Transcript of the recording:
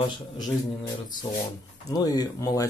Ваш жизненный рацион. Ну и молочко.